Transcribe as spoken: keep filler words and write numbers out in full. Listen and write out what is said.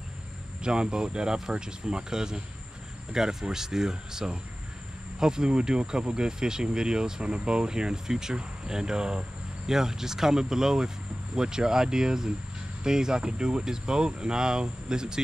John boat that I purchased from my cousin. I got it for a steal, so hopefully we'll do a couple good fishing videos from the boat here in the future. And uh, yeah, just comment below if what your ideas and things I could do with this boat, and I'll listen to you.